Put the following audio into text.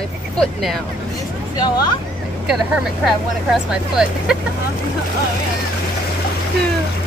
Foot now. Got a hermit crab went across my foot. Oh, yeah.